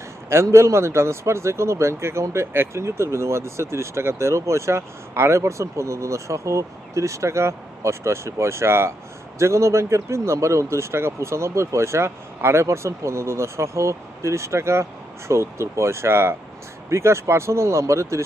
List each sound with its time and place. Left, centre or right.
0.3 s speech: right